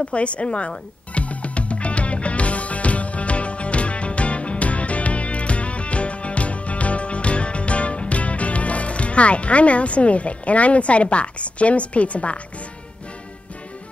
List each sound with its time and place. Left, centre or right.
0.1 s music: left